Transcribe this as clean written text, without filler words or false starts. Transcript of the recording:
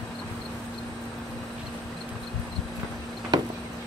(no speech)